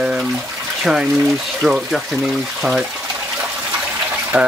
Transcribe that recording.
Chinese stroke Japanese type.